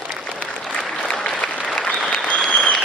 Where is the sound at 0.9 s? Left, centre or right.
Left.